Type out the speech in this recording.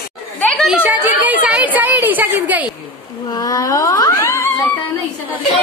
देखो ईशा जीत गई। Side side, Isha जीत गई। लगता है ना ईशा का।